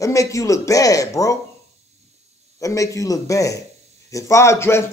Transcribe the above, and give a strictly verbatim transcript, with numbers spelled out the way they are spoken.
That make you look bad, bro. That make you look bad. If I address